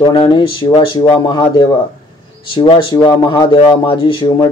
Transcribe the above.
सोनाने शिवा शिवा महादेवा, शिवा शिवा महादेवा माझी शिवमठ.